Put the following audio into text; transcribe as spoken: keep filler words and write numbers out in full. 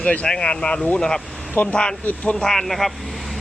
เคยใช้งานมารู้นะครับ ทนทานอึดทนทานนะครับ